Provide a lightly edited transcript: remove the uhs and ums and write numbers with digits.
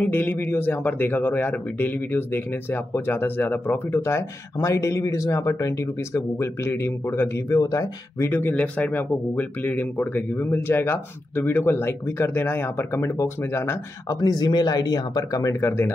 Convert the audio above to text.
Daily videos यहाँ पर देखा करो यार, डेली वीडियोस देखने से आपको ज़्यादा से ज़्यादा प्रॉफिट होता है। हमारी डेली वीडियोस में यहाँ पर 20 रुपीज़ का Google play redeem code का गिव होता है। वीडियो के लेफ्ट साइड में आपको Google play redeem code का गिव मिल जाएगा, तो वीडियो को लाइक भी कर देना, यहाँ पर कमेंट बॉक्स में जाना, अपनी जीमेल आईडी यहाँ पर कमेंट कर देना।